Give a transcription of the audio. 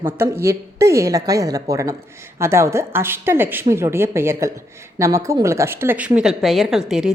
மொத்தம் 8 ஏலக்காய் அதில் போடணும். அதாவது அஷ்டலக்ஷ்மிகளுடைய பெயர்கள். நமக்கு உங்களுக்கு அஷ்டலக்ஷ்மிகள் பெயர்கள்.